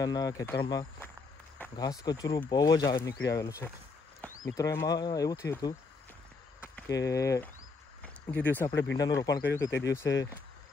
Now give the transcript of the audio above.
ખેતરમાં ઘાસ કચરું બહુ જ નીકળી આવેલું છે મિત્રો. એમાં એવું થયું હતું કે જે દિવસે આપણે ભીંડાનું રોપણ કર્યું હતું તે દિવસે